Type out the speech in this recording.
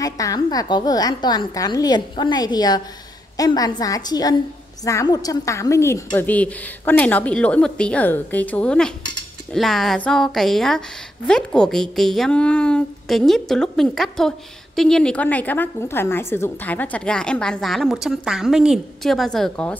28 và có G an toàn cán liền. Con này thì em bán giá tri ân giá 180.000, bởi vì con này nó bị lỗi một tí ở cái chỗ này là do cái vết của cái nhíp từ lúc mình cắt thôi. Tuy nhiên thì con này các bác cũng thoải mái sử dụng thái và chặt gà. Em bán giá là 180.000, chưa bao giờ có.